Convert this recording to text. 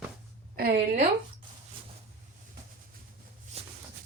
L.